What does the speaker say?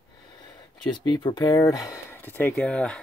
Just be prepared to take a